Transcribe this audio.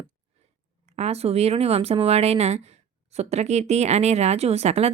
ఆ సువీరుని వంశమువాడైన సుత్రకీర్తి అనే రాజు సకల.